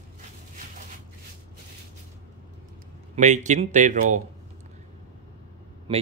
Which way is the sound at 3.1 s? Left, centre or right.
Right.